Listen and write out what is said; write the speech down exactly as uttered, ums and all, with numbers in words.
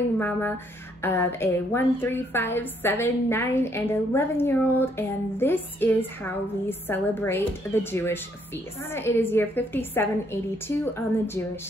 Mama of a one, three, five, seven, nine, and eleven year old, and this is how we celebrate the Jewish feast. It is year fifty-seven eighty-two on the Jewish